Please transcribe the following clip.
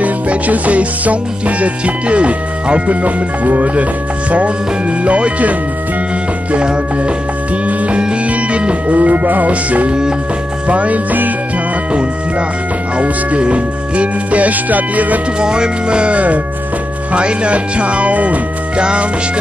In welcher Saison dieser Titel aufgenommen wurde von Leuten, die gerne die Lilien im Oberhaus sehen, weil sie Tag und Nacht ausgehen in der Stadt ihrer Träume. Heinertown, Darmstadt.